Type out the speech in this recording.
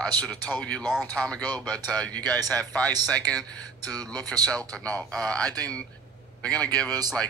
I should have told you a long time ago, but you guys have 5 seconds to look for shelter. No, I think they're gonna give us like.